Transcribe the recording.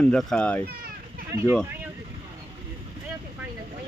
રખાય. જો.